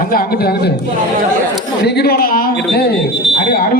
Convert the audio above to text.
அங்கிட்டு அங்கிட்டு இங்கிட்டு வாடா. ஏய், அரு.